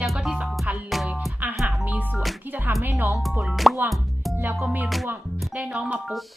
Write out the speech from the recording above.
แล้วก็ที่สำคัญเลย อาหารมีส่วนที่จะทำให้น้องขนร่วง แล้วก็ไม่ร่วง ได้น้องมาปุ๊บ